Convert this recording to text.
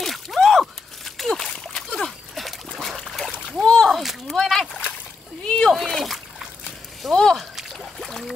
Ô, ui, ui, ô, đúng rồi này. Ui, ô.